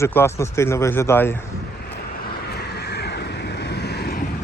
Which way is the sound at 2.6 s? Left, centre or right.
Left.